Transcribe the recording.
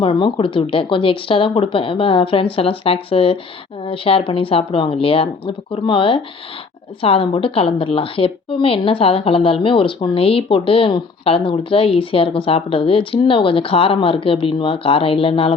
பழமும் கொடுத்து விட்டேன். கொஞ்சம் எக்ஸ்ட்ரா தான் கொடுப்பேன். ஃப்ரெண்ட்ஸ் எல்லாம் ஸ்நாக்ஸு ஷேர் பண்ணி சாப்பிடுவாங்க இல்லையா. இப்போ குருமாவை சாதம் போட்டு கலந்துடலாம். எப்போவுமே என்ன சாதம் கலந்தாலுமே ஒரு ஸ்பூன் நெய் போட்டு கலந்து கொடுத்துட்டா ஈஸியாக இருக்கும் சாப்பிட்றது. சின்ன கொஞ்சம் காரமாக இருக்குது அப்படின்வா, காரம் இல்லைனாலும்.